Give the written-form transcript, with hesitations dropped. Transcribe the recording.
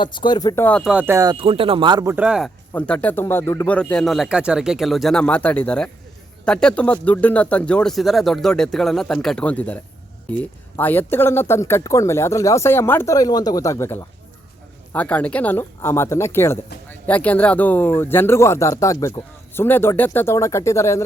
10 square feet ಅಥವಾ 10 ಗುಂಟೆನೋ ಮಾರ್ಬಿಟ್ರೆ ಒಂದು ತಟ್ಟೆ ತುಂಬ ದುಡ್ಡು ಬರುತ್ತೆ ಅನ್ನೋ ಲೆಕ್ಕಾಚಾರಕ್ಕೆ ಕೆಲವು ಜನ ಮಾತಾಡಿದ್ದಾರೆ. ತಟ್ಟೆ ತುಂಬ ದುಡ್ಡನ್ನು ತಂದು ಜೋಡಿಸಿದ್ದಾರೆ, ದೊಡ್ಡ ದೊಡ್ಡ ಎತ್ತುಗಳನ್ನು ತಂದು ಕಟ್ಕೊತಿದ್ದಾರೆ. ಆ ಎತ್ತುಗಳನ್ನು ತಂದು ಕಟ್ಕೊಂಡ್ಮೇಲೆ ಅದರಲ್ಲಿ ವ್ಯವಸಾಯ ಮಾಡ್ತಾರೋ ಇಲ್ವೋ ಅಂತ ಗೊತ್ತಾಗಬೇಕಲ್ಲ. ಆ ಕಾರಣಕ್ಕೆ ನಾನು ಆ ಮಾತನ್ನು ಕೇಳಿದೆ. ಯಾಕೆಂದರೆ ಅದು ಜನರಿಗೂ ಅದು ಅರ್ಥ ಆಗಬೇಕು. ಸುಮ್ಮನೆ ದೊಡ್ಡ ಎತ್ತ ತೊಗೊಂಡು ಕಟ್ಟಿದ್ದಾರೆ ಅಂದರೆ.